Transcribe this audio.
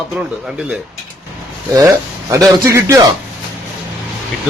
മാത്രമുണ്ട്, കണ്ടില്ലേ? അതിന്റെ ഇറച്ചി കിട്ടിയോ?